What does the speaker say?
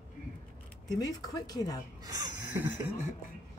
They move quick, you know.